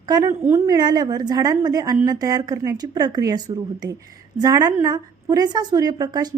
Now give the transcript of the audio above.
कारण ऊन मिळाल्यावर झाडांमध्ये अन्न तयार करण्याची प्रक्रिया सुरू होते. झाडांना पुरेसा सूर्यप्रकाश.